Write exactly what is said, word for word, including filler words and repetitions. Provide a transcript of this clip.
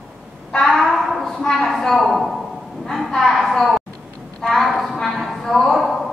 តើឧស្ម័នអាសូតណាតើអាសូតតើឧស្ម័នអាសូត។